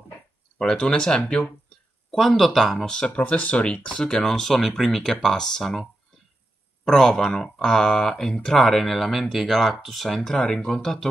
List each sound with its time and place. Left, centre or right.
0.6 s speech: centre
2.0 s speech: centre
3.2 s speech: left; by 5.9 s centre
6.9 s speech: centre